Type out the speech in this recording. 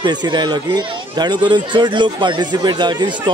स्पेसीर आयलो की जाणू करून चड लोक पार्टिसिपेट जावचे.